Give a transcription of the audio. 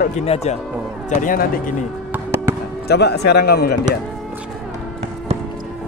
Gini aja. Oh, jarinya nanti gini. Coba sekarang kamu gantian.